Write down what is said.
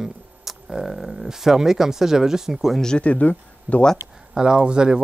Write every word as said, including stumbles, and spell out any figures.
euh, fermée comme ça. J'avais juste une, une G T deux droite. Alors, vous allez voir.